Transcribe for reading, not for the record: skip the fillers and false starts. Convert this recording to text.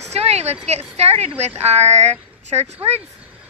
Story, let's get started with our church words.